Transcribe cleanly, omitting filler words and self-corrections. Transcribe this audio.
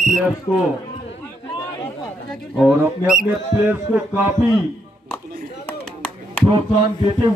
Players को और अपने अपने प्लेयर्स को काफी प्रोत्साहन देते।